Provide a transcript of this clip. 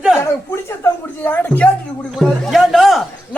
எனக்கு பிடிச்சதான் குடிச்சு, என்கிட்ட கேட்டுட்டு குடிக்க கூடாது. ஏன்டா?